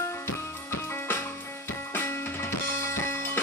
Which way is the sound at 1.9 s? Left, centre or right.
Left.